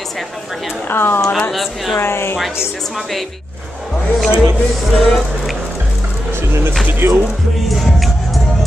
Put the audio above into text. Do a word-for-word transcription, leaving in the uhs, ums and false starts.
This happened for him. I Oh, that's love him. great. Y G's, that's my baby. Two minutes. Two minutes video.